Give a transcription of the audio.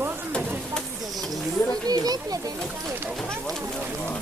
Sinir etme beni.